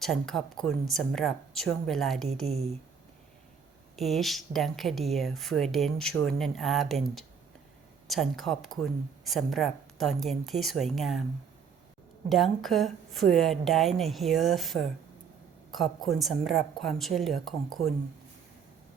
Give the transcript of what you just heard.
ฉันขอบคุณสำหรับช่วงเวลาดีๆ Ich danke dir für den schönen Abend. ฉันขอบคุณสำหรับตอนเย็นที่สวยงาม Danke für deine Hilfe. ขอบคุณสำหรับความช่วยเหลือของคุณ。